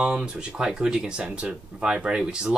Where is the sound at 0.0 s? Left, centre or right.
Centre.